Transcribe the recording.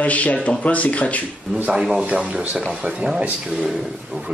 Chez Alt Emploi, c'est gratuit. Nous arrivons au terme de cet entretien. Est-ce que vous